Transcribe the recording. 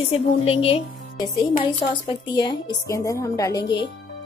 इसे भून लेंगे। जैसे ही हमारी सॉस पकती है इसके अंदर हम डालेंगे।